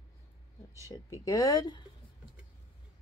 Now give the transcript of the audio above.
That should be good.